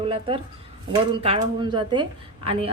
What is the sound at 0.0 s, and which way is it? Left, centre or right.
A woman's voice, centre.